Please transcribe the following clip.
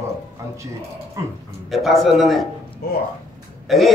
An ce. E pastor nane. E.